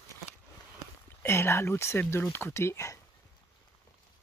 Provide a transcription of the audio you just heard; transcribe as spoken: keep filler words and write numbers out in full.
Et là, l'autre cèpe de l'autre côté.